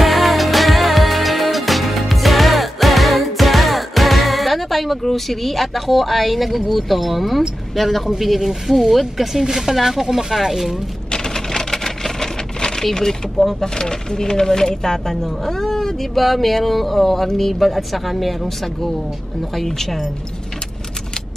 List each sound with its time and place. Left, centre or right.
0.0 s music: centre
7.7 s a man's voice: centre
8.2 s speech: centre
11.1 s typewriter: left
12.5 s a sound: left
12.8 s speech: centre
19.5 s speech: centre